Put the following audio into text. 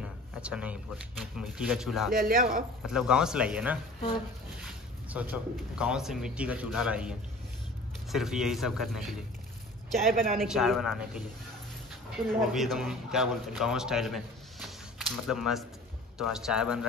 अच्छा नहीं बोल, मिट्टी का चूल्हा ले आओ। मतलब गांव से लाई है ना? हाँ। सोचो गांव से मिट्टी का चूल्हा लाई है सिर्फ यही सब करने के लिए, चाय बनाने के लिए, वो भी एकदम क्या बोलते हैं गांव स्टाइल में, मतलब मस्त। तो आज चाय बन रहा।